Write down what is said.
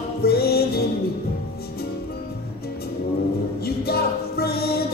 Friend in me. You got a friend.